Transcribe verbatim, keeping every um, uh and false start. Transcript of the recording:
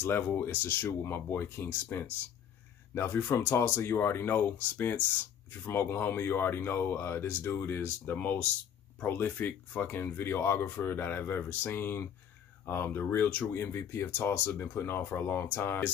Level is to shoot with my boy King Spence. Now, if you're from Tulsa, you already know Spence. If you're from Oklahoma, you already know uh, this dude is the most prolific fucking videographer that I've ever seen. Um, the real true M V P of Tulsa, been putting on for a long time.